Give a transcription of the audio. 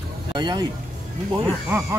Ayam ni. Bubuh ni. Ha.